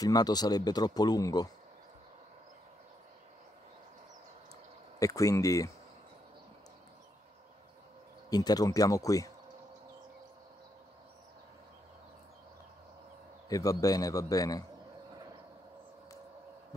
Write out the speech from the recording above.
Filmato sarebbe troppo lungo e quindi interrompiamo qui. E va bene, va bene.